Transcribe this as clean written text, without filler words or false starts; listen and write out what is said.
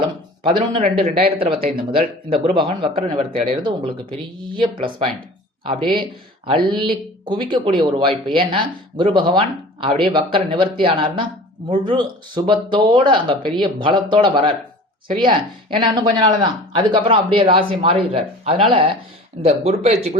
11/2/2025 முதல் இந்த குரு பகவான் வக்கர நிவர்த்தி அடைகிறது உங்களுக்கு பெரிய ப்ளஸ் பாயிண்ட். அப்படியே அள்ளி குவிக்கக்கூடிய ஒரு வாய்ப்பு. ஏன்னா குரு பகவான் அப்படியே வக்கர நிவர்த்தி ஆனார்னா முழு சுபத்தோட அங்கே பெரிய பலத்தோட வரார். சரியா? ஏன்னா இன்னும் கொஞ்ச நாள் தான், அதுக்கப்புறம் அப்படியே ராசி மாறிடுறார். அதனால இந்த குரு பயிற்சிக்குள்ள.